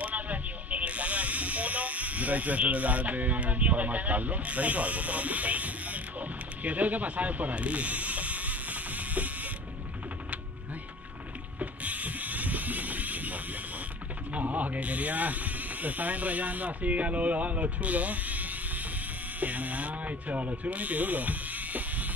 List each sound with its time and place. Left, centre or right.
0.0 s electric shaver: right
11.6 s a sound: right
14.3 s speech: right